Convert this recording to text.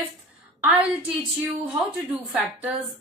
I will teach you how to do factors.